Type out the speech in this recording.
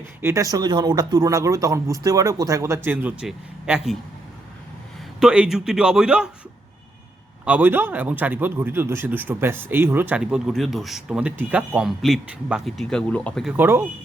এটার সঙ্গে যখন ওটা তুলনা করবে তখন বুঝতে পারবে কোথায় কোথায় চেঞ্জ হচ্ছে, একই। তো এই যুক্তিটি অবৈধ, অবৈধ এবং চারিপদ ঘটিত দোষে দুষ্ট। ব্যাস, এই হলো চারিপদ ঘটিত দোষ। তোমাদের টিকা কমপ্লিট, বাকি টিকাগুলো অপেক্ষা করো।